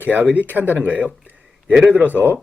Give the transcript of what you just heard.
계약을 이렇게 한다는 거예요. 예를 들어서.